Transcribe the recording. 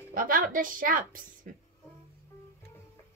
What about the shops?